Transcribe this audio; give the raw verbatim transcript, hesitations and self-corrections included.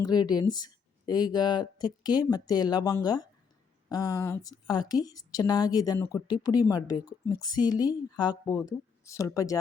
Ingredients. ಈಗ ಚಕ್ಕೆ ಮತ್ತು ಲವಂಗ ಹಾಕಿ ಚೆನ್ನಾಗಿ ಇದನ್ನು ಕುಟ್ಟಿ ಪುಡಿ ಮಾಡಬೇಕು. ಮಿಕ್ಸಿಲಿ ಹಾಕ್ಬೋದು, ಸ್ವಲ್ಪ.